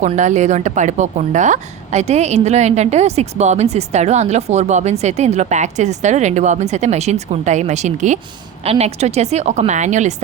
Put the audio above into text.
లేదు అంటే పడిపోకుండా. అయితే ఇందులో ఏంటంటే 6 బాబిన్స్ ఇస్తాడు. అందులో 4 బాబిన్స్ అయితే ఇందులో ప్యాక్ చేసి ఇస్తాడు. 2 బాబిన్స్ అయితే మెషిన్స్కి ఉంటాయి మెషిన్కి. అండ్ నెక్స్ట్ వచ్చేసి ఒక మాన్యువల్ ఇస్తాడు.